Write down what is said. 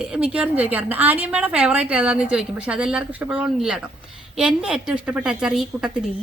മിക്കവാറും ചോദിക്കാറുണ്ട് ആനിയമ്മയുടെ ഫേവറേറ്റ് ഏതാണെന്ന് ചോദിക്കും. പക്ഷെ അതെല്ലാവർക്കും ഇഷ്ടപ്പെടണമെന്നില്ല കേട്ടോ. എന്റെ ഏറ്റവും ഇഷ്ടപ്പെട്ട അച്ചാർ ഈ കൂട്ടത്തിലില്ല.